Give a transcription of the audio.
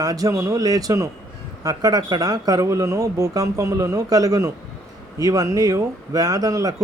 రాజ్యమును లేచును. అక్కడక్కడ కరువులును భూకంపములును కలుగును. ఇవన్నీ వేదనలకు.